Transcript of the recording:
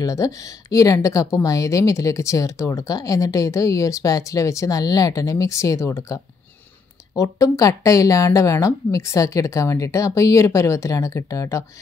ഉള്ളത്. ഈ 2 കപ്പ് മൈദയും ഇതിലേക്ക് ചേർത്ത് കൊടുക്കുക. എന്നിട്ട് ഇത് ഈ ഒരു സ്പാച്ചില വെച്ച് നല്ലതായിട്ട് തന്നെ മിക്സ് ചെയ്ത് കൊടുക്കുക. ഒട്ടും കട്ടയില്ലാണ്ട് വേണം മിക്സാക്കി എടുക്കാൻ വേണ്ടിയിട്ട്. അപ്പോൾ ഈ ഒരു പരുവത്തിലാണ് കിട്ടുക കേട്ടോ.